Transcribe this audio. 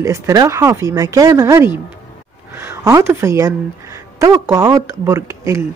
الاستراحة في مكان غريب. عاطفيا، توقعات برج.